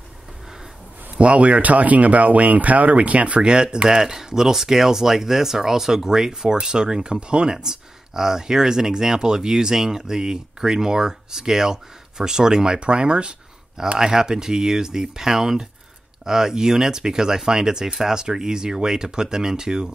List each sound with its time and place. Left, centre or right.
1.1 s speech: right
3.4 s speech: right
3.9 s speech: centre; by 7.5 s right
7.5 s speech: centre; by 13.3 s right
13.9 s speech: right